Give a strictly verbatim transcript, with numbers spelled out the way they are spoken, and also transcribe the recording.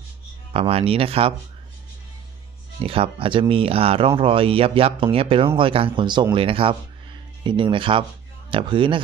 ประมาณนี้นะครับ นี่ครับอาจจะมีร่องรอยยับยับตรงนี้เป็นร่องรอยการขนส่งเลยนะครับ นิดนึงนะครับแต่พื้นนะ